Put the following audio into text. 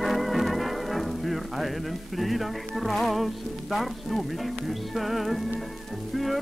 Für einen Fliederstrauß darfst du mich küssen, für